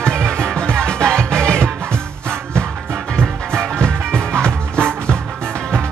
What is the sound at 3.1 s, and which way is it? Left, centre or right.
Music, centre.